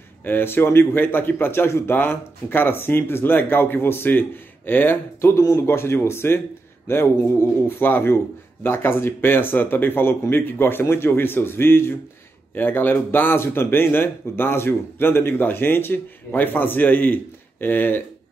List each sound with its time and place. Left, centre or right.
0.2 s speech: left